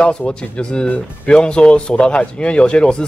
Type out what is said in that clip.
要锁紧，就是不用说锁到太紧，因为有些螺丝。